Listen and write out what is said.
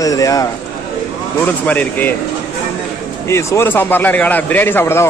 இல்லையா, நூடுல்ஸ் மாதிரி இருக்கு. ஏய், சோறு சாம்பார்லாம் இருக்காடா? பிரியாணி சாப்பிட தான்.